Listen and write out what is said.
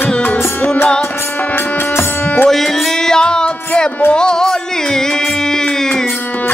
सुना कोयलिया के बोली।